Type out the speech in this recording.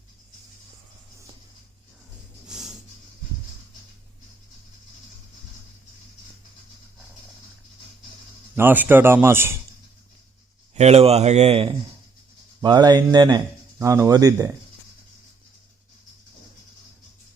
Nostradamus ಹೇಳುವ ಹಾಗೆ ಬಹಳ ಹಿಂದೆಯೇ ನಾನು ಓದಿದ್ದೆ.